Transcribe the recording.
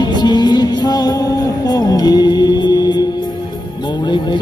似秋枫叶，无力。